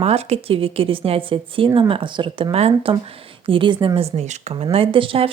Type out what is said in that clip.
Маркетів, які різняться цінами, асортиментом і різними знижками. Найдешевше.